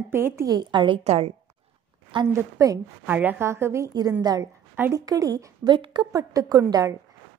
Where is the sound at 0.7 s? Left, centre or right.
Right.